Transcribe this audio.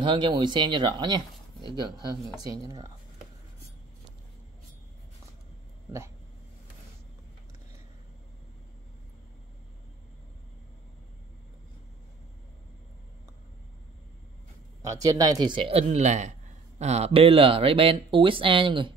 Hơn cho mọi người xem cho rõ nha, để gần hơn mọi người xem cho nó rõ. Đây. Ở trên đây thì sẽ in là BL Ray-Ban USA nha mọi người.